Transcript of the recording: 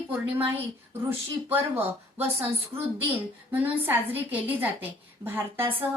पौर्णिमा ही ऋषी पर्व व संस्कृत दिन म्हणून साजरी केली जाते. भारतासह.